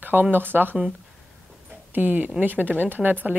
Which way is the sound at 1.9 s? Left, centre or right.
Right.